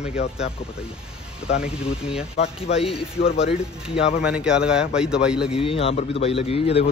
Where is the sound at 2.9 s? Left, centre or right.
Centre.